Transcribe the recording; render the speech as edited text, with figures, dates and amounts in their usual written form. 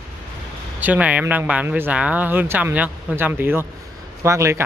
Chiếc này em đang bán với giá hơn trăm nhá, hơn trăm tí thôi. Các bác lấy cả.